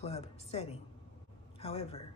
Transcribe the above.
Club setting. However,